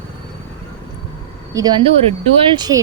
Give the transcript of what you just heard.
இது வந்து ஒரு டுவல்.